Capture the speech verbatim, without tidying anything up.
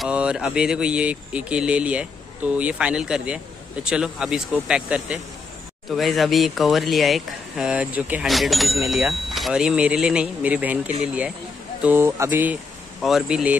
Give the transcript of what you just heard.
और अभी देखो ये एक, एक ये ले लिया है, तो ये फाइनल कर दिया है। तो चलो अभी इसको पैक करते हैं। तो गाइस अभी ये कवर लिया एक जो कि हंड्रेड रुपीज़ में लिया, और ये मेरे लिए नहीं मेरी बहन के लिए लिया है। तो अभी और भी ले।